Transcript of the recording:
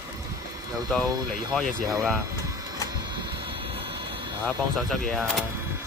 又到離開嘅時候啦，大家幫手執嘢啊！